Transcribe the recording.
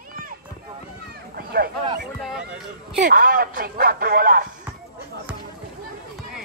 Ay. Out si Cuatro Alas.